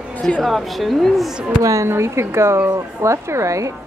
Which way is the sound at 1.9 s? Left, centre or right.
Right.